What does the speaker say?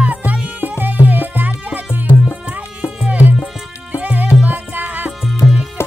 राजा जी मुआइए Devka.